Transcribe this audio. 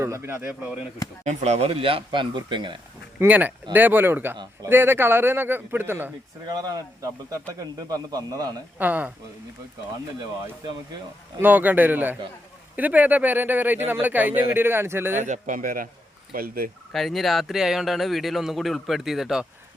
പിന്നെ അതേ ഫ്ലവർ ഇങ്ങനെ കിട്ടും. ഫ്ലവർ ഇല്ല, ഇപ്പൊ 50 റുപ്യ ഇങ്ങനെ. ഇങ്ങനെ ഇതേപോലെ കൊടുക്കാം. ഇത് ഏതാ കളർ എന്നൊക്കെ പിടുത്തുണ്ടോ? മിക്സ്ഡ് കളറാണ്. ഡബിൾ തട്ടൊക്കെ ഉണ്ട് പറഞ്ഞ് വന്നതാണ്. ഇനിയിപ്പോ കാണുന്നില്ല, വായിച്ച് നമുക്ക് നോക്കേണ്ടി വരും അല്ലേ? ഇതിപ്പോ ഏതാ പേരന്റെ വെറൈറ്റി? നമ്മൾ കഴിഞ്ഞ വീഡിയോയിൽ കാണിച്ചല്ലേ? ജപ്പാൻ പേര വലുത്. കഴിഞ്ഞ രാത്രി ആയതുകൊണ്ടാണ് വീഡിയോയിൽ ഒന്നും കൂടി ഉൾപ്പെടുത്തിയത് കേട്ടോ.